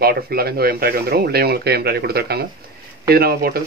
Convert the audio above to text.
Border ஃபுல்லாகவே இந்த embroidery வந்துடும். உள்ளே உங்களுக்கு எம்ப்ராய்டரி கொடுத்துருக்காங்க. இது நம்ம போட்டது.